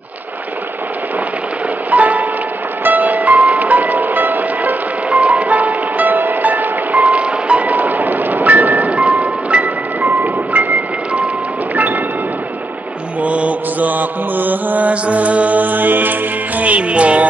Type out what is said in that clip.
Một giọt mưa rơi hay một.